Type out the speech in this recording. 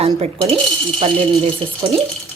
Pan పెట్టుకొని ఈ పల్లీలను వేసేసుకొని.